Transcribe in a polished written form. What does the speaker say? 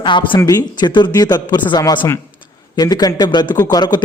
Option B Chaturthi తత్పురుష సమాసం. ఎందుకంటే బ్రతుకు కొరకు.